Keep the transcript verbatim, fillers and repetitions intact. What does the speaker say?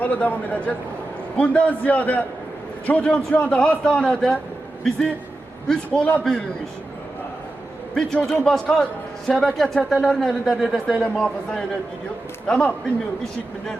Devam edeceğiz. Bundan ziyade çocuğum şu anda hastanede, bizi üç kola bölünmüş. Bir çocuğun başka şebeke çetelerin elinde neredeyse öyle muhafaza ile gidiyor. Tamam, bilmiyorum IŞİD mi nerede.